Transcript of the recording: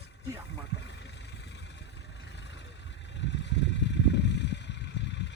જય માતાજી.